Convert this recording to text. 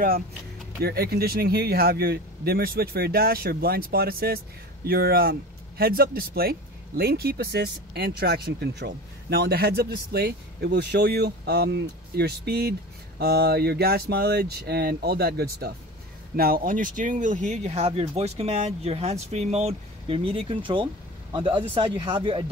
Your air conditioning here, you have your dimmer switch for your dash, your blind spot assist, your heads-up display, lane keep assist, and traction control. Now on the heads-up display, it will show you your speed, your gas mileage, and all that good stuff. Now on your steering wheel here, you have your voice command, your hands-free mode, your media control. On the other side, you have your